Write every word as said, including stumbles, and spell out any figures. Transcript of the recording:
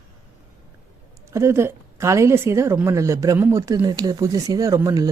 அதாவது காலையில் செய்தால் ரொம்ப நல்லது. பிரம்ம முகூர்த்த நேரத்தில் பூஜை செய்தால் ரொம்ப நல்லது.